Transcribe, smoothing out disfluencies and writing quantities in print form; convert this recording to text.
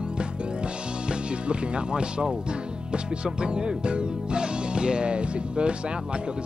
She's looking at my soul. Must be something new. Yes, it bursts out like a